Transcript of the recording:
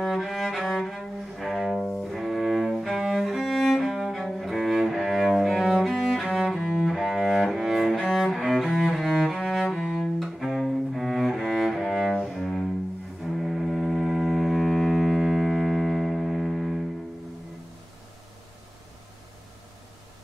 (no speech)